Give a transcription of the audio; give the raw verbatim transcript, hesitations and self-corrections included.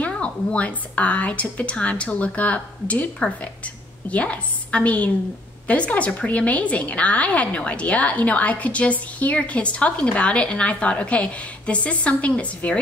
Out once I took the time to look up Dude Perfect. Yes, I mean, those guys are pretty amazing, and I had no idea. You know, I could just hear kids talking about it, and I thought, okay, this is something that's very